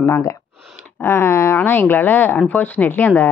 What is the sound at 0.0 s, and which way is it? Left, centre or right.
A woman's voice, left.